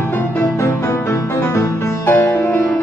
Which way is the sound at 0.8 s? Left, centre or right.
Left.